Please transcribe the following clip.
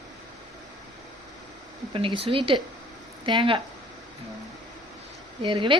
இப்போ இன்றைக்கி ஸ்வீட்டு தேங்காய். ஏற்கனவே.